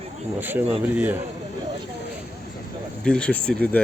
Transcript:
Машина мрія більшості людей.